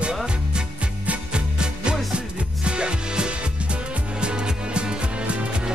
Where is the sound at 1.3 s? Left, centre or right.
Right.